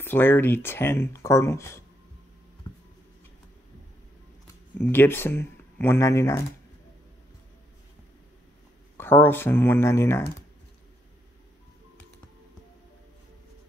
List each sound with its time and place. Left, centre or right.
0.0 s speech: centre
2.6 s a sound: centre
4.7 s speech: centre
8.9 s speech: centre